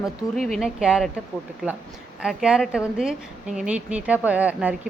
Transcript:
நம்ம துருவின கேரட்டை போட்டுக்கலாம். கேரட்டை வந்து நீங்கள் நீட்டாக நறுக்கி.